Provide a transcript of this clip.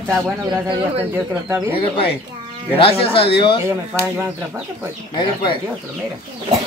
Está bueno, gracias a Dios, Dios que lo está viendo. Mire, pues, gracias a Dios. Ellos me pagan llevando otra parte, pues. Mire, pues. Dios lo mira.